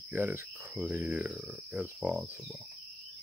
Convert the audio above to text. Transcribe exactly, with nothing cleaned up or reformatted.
Get as clear as possible.